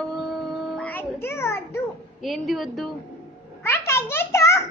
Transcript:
ఏంది వద్దు?